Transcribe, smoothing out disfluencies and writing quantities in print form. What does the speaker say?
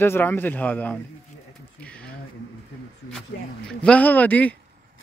ازرع مثل هذا أنا. Hvad hedder det?